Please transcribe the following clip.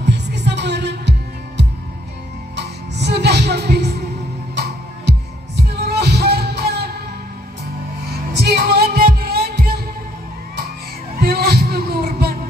Atas kesabaran sudah habis seluruh harta, jiwa dan raga telah kukorbankan.